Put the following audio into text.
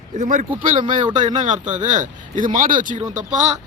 இது மாதிரி குப்பையில் மேய விட்டா என்னங்க அர்த்தம்? இது மாடு வச்சுக்கிறோம் தப்பா?